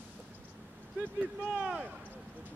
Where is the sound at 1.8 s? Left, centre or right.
Right.